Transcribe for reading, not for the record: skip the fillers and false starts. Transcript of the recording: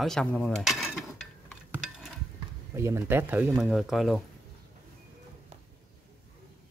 Xong rồi mọi người. Bây giờ mình test thử cho mọi người coi luôn.